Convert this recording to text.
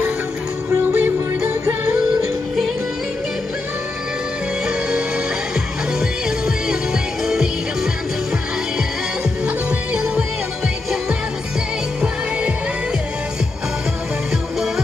Rolling for the crowd 휘날린 게 fire. On the way, on the way, on the way 우리가 만든 riot. On the way, on the way, on the way. Can never stay quiet. Girls all over the world.